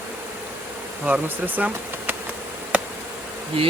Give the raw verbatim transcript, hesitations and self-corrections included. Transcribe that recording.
Гарно стрясем. Є.